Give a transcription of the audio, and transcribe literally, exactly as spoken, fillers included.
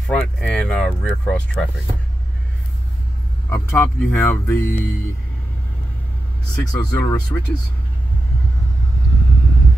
Front and uh, rear cross traffic. Up top you have the six auxiliary switches.